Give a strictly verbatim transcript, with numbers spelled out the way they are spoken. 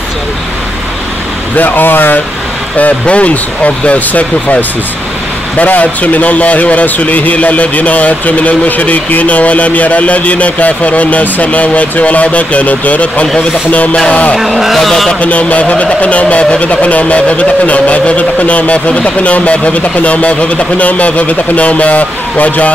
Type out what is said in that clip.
There are uh, bones of the sacrifices. براءة من الله ورسوله إلى الذين عاهدتم من المشركين ولم ير الذين كفروا أن السماوات والأرض كانتا رتقا ففتقناهما ففتقناهما ففتقناهما ففتقناهما ففتقناهما ففتقناهما ففتقناهما ففتقناهما ففتقناهما ففتقناهما. وجعل.